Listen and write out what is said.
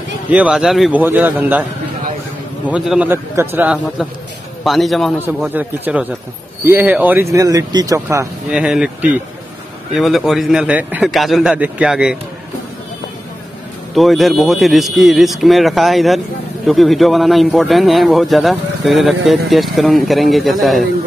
ये बाजार भी बहुत ज़्यादा गंदा है, बहुत ज़्यादा मतलब कचरा, मतलब पानी जमा होने से बहुत ज़्यादा कीचड़ हो जाता है। ये है ओरिजिनल लिट्टी चोखा, ये है लिट्टी, ये बोले ओरिजिनल है। काजल दा देख के आ गए। तो इधर बहुत ही रिस्क में रखा है इधर, क्योंकि वीडियो बनाना इम्पोर्टेंट है बहुत ज़्यादा। तो इधर रख के टेस्ट करेंगे कैसा है।